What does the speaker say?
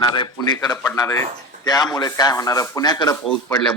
आहे, पुणेकडे पडणार आहे. त्यामुळे काय होणार आहे, पुण्याकडे पाऊस पडल्या.